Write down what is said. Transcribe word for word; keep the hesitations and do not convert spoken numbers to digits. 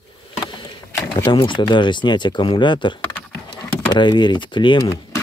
Потому что даже снять аккумулятор, проверить клеммы.